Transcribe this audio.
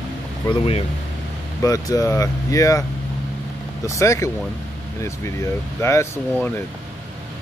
For the win. But yeah, the second one in this video, that's the one that